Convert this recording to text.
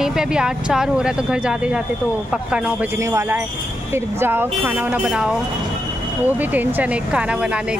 यहीं पे अभी 8:04 हो रहा है, तो घर जाते जाते तो पक्का 9 बजने वाला है। फिर जाओ खाना वाना बनाओ, वो भी टेंशन है खाना बनाने।